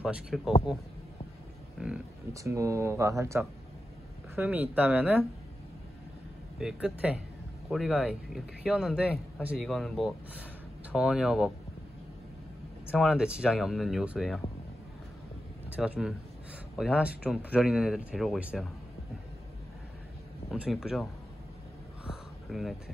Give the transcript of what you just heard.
부화시킬 거고, 이 친구가 살짝 흠이 있다면은 여기 끝에 꼬리가 이렇게 휘었는데 사실 이거는 뭐 전혀 뭐 생활하는데 지장이 없는 요소예요. 제가 좀 어디 하나씩 좀 부절 있는 애들을 데려오고 있어요. 네. 엄청 이쁘죠? 블랙나이트.